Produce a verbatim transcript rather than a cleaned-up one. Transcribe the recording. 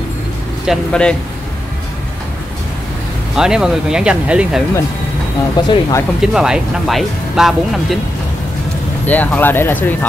Tranh ba D. Ở nếu mọi người cần dán tranh thì hãy liên hệ với mình à, qua số điện thoại không chín ba bảy năm bảy ba bốn năm chín để, hoặc là để lại số điện thoại.